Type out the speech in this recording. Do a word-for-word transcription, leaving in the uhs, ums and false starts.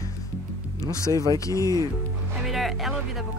Não sei, vai que... É melhor ela ouvir da boca.